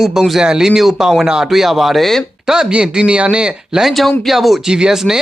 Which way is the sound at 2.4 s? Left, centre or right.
Centre.